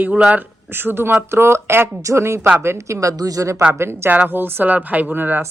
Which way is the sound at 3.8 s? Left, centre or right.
Right.